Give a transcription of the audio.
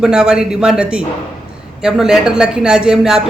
બનાવવાની ડિમાન્ડ હતી, એમનો લેટર લખીને આજે એમને આપ્યો.